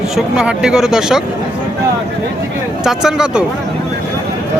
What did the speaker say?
শুকনো হাড্ডি গরু দর্শক। চাচ্ছেন কত?